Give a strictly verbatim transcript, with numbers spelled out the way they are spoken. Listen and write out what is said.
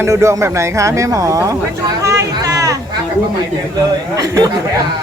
ดูดวงแบบไหนคะแม่หมอ ดูไพ่จ้า มาร่วมในกิจกรรม